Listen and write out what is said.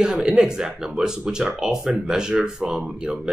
You have inexact numbers, which are often measured from,